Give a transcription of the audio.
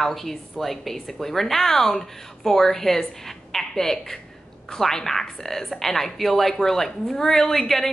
He's like basically renowned for his epic climaxes, and I feel like we're like really getting